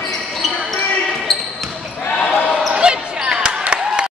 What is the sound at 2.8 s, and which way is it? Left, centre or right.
Basketball bounce, right.